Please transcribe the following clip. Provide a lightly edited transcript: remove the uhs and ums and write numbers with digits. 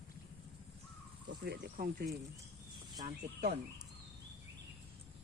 ก็เรียกจะคงที่30 ต้น